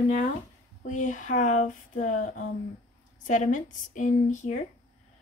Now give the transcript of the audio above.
Now we have the sediments in here.